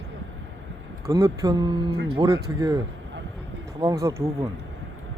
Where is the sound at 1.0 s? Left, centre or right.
Centre.